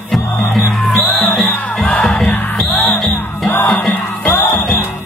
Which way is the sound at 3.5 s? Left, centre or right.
Left.